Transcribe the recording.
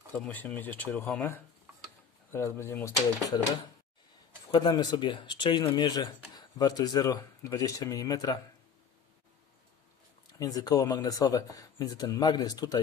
To musimy mieć jeszcze ruchome. Teraz będziemy ustawiać przerwę. Wkładamy sobie szczelinomierze, wartość 0,20 mm. Między koło magnesowe, między ten magnes tutaj